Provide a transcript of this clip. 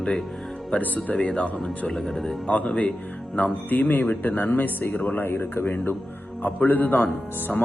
என்று பரிசுத்த வேதாகமம் சொல்லுகிறது. ஆகவே நாம் தீமையை விட்டு நன்மை செய்கிறவர்களாய் இருக்க வேண்டும். அப்பொழுதுதான்.